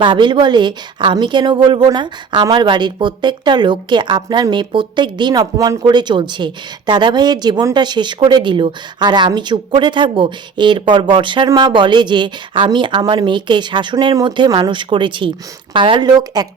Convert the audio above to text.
বাবিল বলে, আমি কেন বলবো না? আমার বাড়ির প্রত্যেকটা লোককে আপনার মেয়ে প্রত্যেক দিন অপমান করে চলছে, দাদাভাইয়ের জীবনটা শেষ করে দিল, আর আমি চুপ করে থাকবো? এরপর বর্ষার মা বলে যে আমি আমার মেয়েকে শাসনের মধ্যে মানুষ করেছি, পাড়ার লোক।